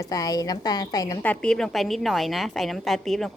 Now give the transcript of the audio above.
ใส่น้ำตาลปี๊บลงไปนิดหน่อยนะ ใส่น้ำตาลปี๊บลง